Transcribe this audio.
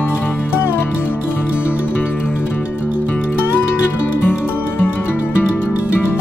(no speech)